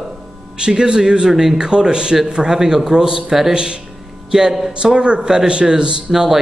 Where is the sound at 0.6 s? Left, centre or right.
Right.